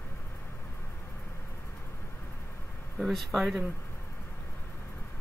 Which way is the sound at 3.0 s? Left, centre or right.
Centre.